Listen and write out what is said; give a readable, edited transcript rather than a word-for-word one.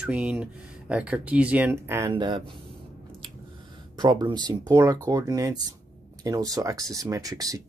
Between Cartesian and problems in polar coordinates, and also axisymmetric